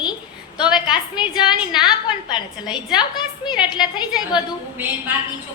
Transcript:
તો હવે કાશ્મીર જવાની ના કોણ પાડે છે? લઈ જાઓ કાશ્મીર, એટલે થઈ જાય બધું. તું મેન બાકી છો.